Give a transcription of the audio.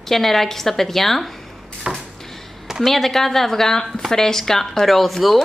Και νεράκι στα παιδιά. Μία δεκάδα αυγά φρέσκα ρόδου.